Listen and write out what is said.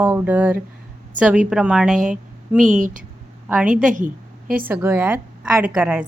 Powder, चवीप्रमाणे मीठ आणि दही हे सगळं यात ॲड करायचं.